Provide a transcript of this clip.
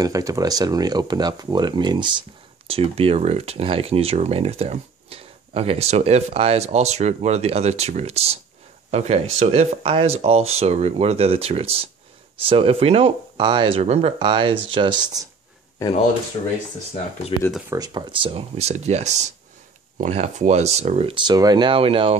Effect of what I said when we opened up what it means to be a root and how you can use your remainder theorem. Okay, so if I is also a root, what are the other two roots? Okay, so if I is also a root, what are the other two roots? So if we know I is, remember I is just, and I'll just erase this now because we did the first part. So we said yes, 1/2 was a root. So right now we know.